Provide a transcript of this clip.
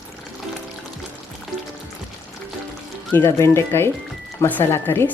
ಈಗ ಬೆಂಡೆಕಾಯಿ ಮಸಾಲ ಕರಿ.